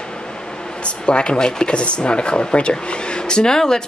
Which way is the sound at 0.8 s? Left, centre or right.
Left.